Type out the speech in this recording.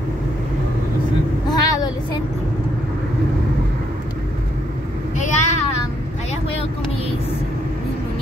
Adolescente. Ajá, adolescente. Allá juego con mis muñecos.